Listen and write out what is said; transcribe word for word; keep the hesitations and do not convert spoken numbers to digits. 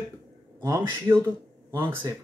Long shield, long saber.